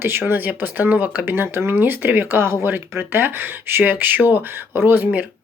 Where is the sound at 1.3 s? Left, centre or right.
Right.